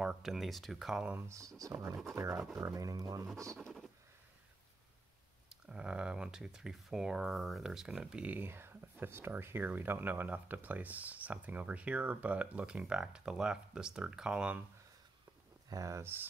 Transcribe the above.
Marked in these two columns, so we're going to clear out the remaining ones. 1, 2, 3, 4. There's going to be a fifth star here. We don't know enough to place something over here, but looking back to the left, this third column has